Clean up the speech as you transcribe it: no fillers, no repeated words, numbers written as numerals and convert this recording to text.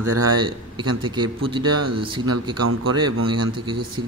হয় এখান থেকে প্রতিটা সিগন্যালকে কাউন্ট করে এবং এখান থেকে।